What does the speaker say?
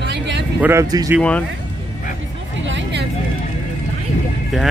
What up, DG1?